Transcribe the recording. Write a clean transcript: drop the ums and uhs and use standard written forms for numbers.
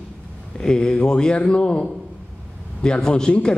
Gobierno de Alfonsín que